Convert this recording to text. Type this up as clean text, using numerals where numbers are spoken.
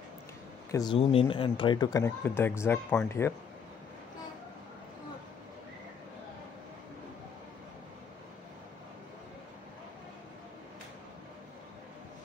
Okay, zoom in and try to connect with the exact point here.